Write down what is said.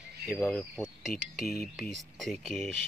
এভাবে প্রতিটি বীজ থেকে।